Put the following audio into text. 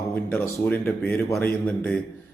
അള്ളാഹുവിന്റെ റസൂലിന്റെ പേര് പറയുന്നുണ്ട്.